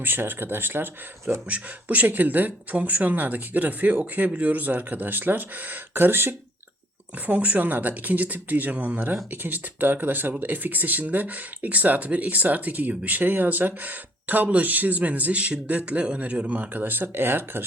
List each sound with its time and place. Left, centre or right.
0.0 s speech: right
1.5 s speech: right
7.3 s speech: right